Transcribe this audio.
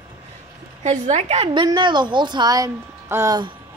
Has that guy been there the whole time?